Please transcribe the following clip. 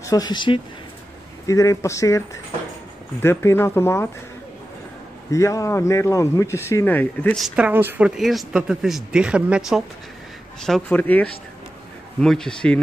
Zoals je ziet, iedereen passeert de pinautomaat. Ja, Nederland, moet je zien, hé. Dit is trouwens voor het eerst dat het is dichtgemetseld. Dat is ook voor het eerst. Moet je zien.